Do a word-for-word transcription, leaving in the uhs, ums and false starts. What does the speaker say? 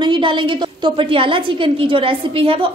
नहीं डालेंगे तो, तो पटियाला चिकन की जो रेसिपी है वो।